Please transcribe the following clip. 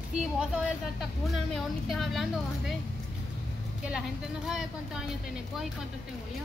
Si vos sos el saltacuna, mejor ni estés hablando, vos, que la gente no sabe cuántos años tenés vos y cuántos tengo yo.